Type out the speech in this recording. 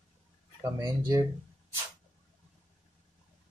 का main gate.